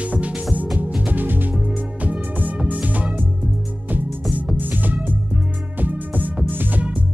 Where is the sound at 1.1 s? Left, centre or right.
Right.